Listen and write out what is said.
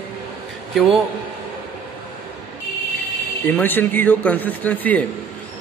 कि वो इमल्शन की जो कंसिस्टेंसी है।